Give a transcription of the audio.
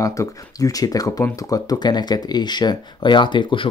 Gyűjtsétek a pontokat, tokeneket, és a játékosok.